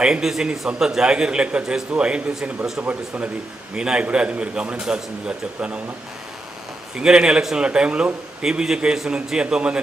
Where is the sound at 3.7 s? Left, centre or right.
Centre.